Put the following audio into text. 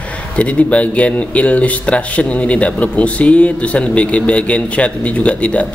Jadi di bagian illustration ini tidak berfungsi, terusan di bagian chat ini juga tidak.